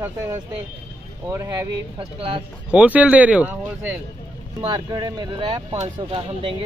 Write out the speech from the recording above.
सस्ते सस्ते और heavy first class. Wholesale दे रहे हो? हाँ, होलसेल। मार्केट में मिल रहा है 500 का, हम देंगे।